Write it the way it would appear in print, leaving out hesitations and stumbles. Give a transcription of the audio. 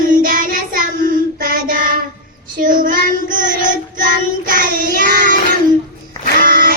ధన సంపద శుభం కురు త్వం కళ్యాణం.